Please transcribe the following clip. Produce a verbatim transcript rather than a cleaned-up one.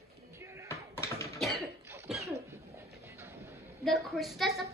The Christus.